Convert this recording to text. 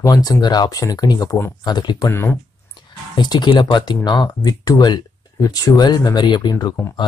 அட்வான்ஸுங்கிற ஆப்ஷனுக்கு நீங்கள் போகணும், அதை கிளிக் பண்ணணும். நெக்ஸ்ட்டு கீழே பார்த்தீங்கன்னா விர்ச்சுவல் மெமரி அப்படின்னு இருக்கும்.